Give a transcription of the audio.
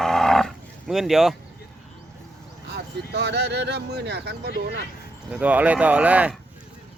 หมื่นเดียว ติดต่อได้เด้อมือเนี่ยคันบ่โดนอ่ะ ต่อเลยต่อเลย